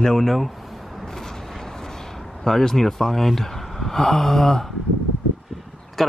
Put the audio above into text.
No. So I just need to find. Gotta